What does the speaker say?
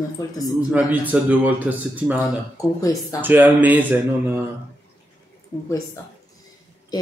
Volta a settimana. Una pizza due volte a settimana. Con questa. Cioè al mese, non. Con questa.